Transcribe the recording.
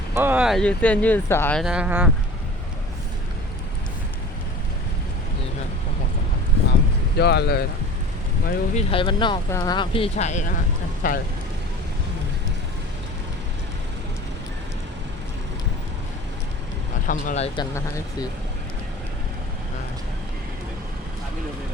โอ้ยยืดเส้นยืดสายนะฮะ นี่ฮะโอ้โหความสุดยอดเลยนะ มาดูพี่ชัยบ้านนอกนะฮะพี่ชัยนะฮะชัย มาทำอะไรกันนะฮะ FC